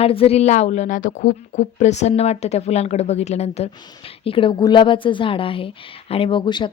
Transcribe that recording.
जरी लावलं ना तर खूप खूप प्रसन्न वाटतं त्या फुलांकडे बघितल्यानंतर. इकडं गुलाबाचं झाड आहे आणि बघू शकता.